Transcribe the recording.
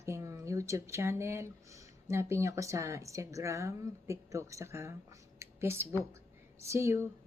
Aking YouTube channel. Hanapin niyo ako sa Instagram, TikTok, saka Facebook. See you!